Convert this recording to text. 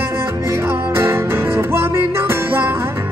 Gonna be alright. So warming up right.